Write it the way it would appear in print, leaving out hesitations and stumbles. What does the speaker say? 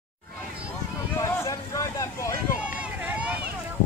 5, 7, drive that ball. Here you go.